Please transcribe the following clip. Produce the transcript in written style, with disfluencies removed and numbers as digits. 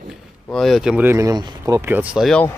Ну, а я тем временем в пробке отстоял.